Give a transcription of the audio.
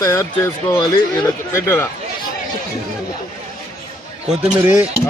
తయారు చేసుకోవాలి. ఈడ పెట్టరా. కొత్తిమీర.